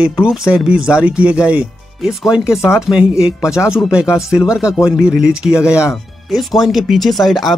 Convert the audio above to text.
Proof set भी जारी किए गए। इस कॉइन के साथ में ही एक 50 रुपए का सिल्वर का कॉइन भी रिलीज किया गया। इस कॉइन के पीछे साइड आप